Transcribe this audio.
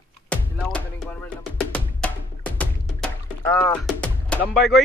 Kilawon na rin kuan lang. Ah, Lambar goy.